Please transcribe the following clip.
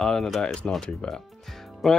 Other than that, it's not too bad. Right.